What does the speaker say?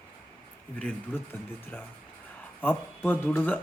ಇವರೇನು ದುಡಿದು ತಂದಿದ್ರ? ಅಪ್ಪ ದುಡಿದ.